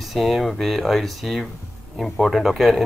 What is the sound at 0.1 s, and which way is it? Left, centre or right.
Speech, centre.